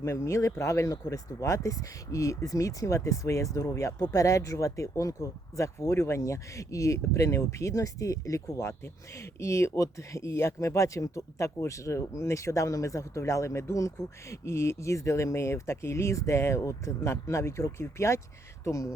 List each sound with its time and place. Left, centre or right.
0.0 s speech: left